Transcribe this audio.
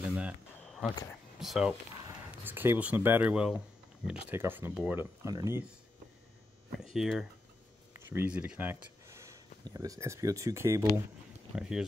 In that. Okay, so these cables from the battery well, you can just take off from the board underneath, right here. Should be easy to connect. You have this SpO2 cable right here.